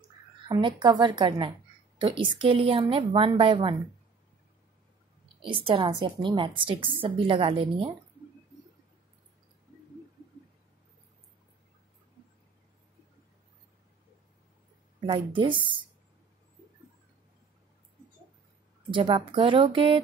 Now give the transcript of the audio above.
हमने कवर करना है, तो इसके लिए हमने 1 बाय 1 इस तरह से अपनी मैचस्टिक्स सब भी लगा लेनी है। Like this. जब आप करोगे।